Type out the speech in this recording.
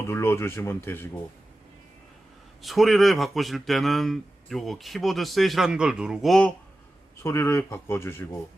눌러주시면 되시고, 소리를 바꾸실 때는 요거 키보드 셋이라는 걸 누르고 소리를 바꿔주시고.